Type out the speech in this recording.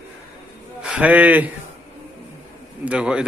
हे देखो।